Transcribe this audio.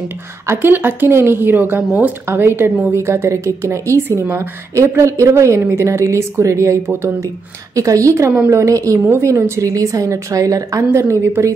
అఖిల్ అక్కినేని హీరోగా most awaited మూవీగా తెరకెక్కిన ఈ సినిమా ఏప్రిల్ 28న రిలీజ్కు రెడీ అయిపోతుంది. ఇక ఈ క్రమంలోనే ఈ మూవీ నుంచి రిలీజ్ అయిన ట్రైలర్ అందరినీ విపరీతంగా